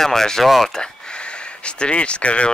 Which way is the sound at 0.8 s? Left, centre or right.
Centre.